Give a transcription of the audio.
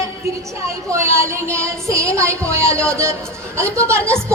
തിരിച്ചായി പോയാലും ഇങ്ങനെ സെയിം ആയി പോയാലോ, അതിപ്പോ പറഞ്ഞ.